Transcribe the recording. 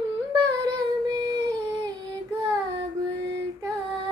ഗാഗുൽത്താ.